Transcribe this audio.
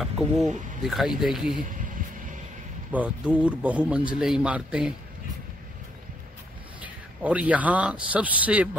आपको वो दिखाई देगी बहुत दूर बहुमंजिले इमारतें। और यहाँ सबसे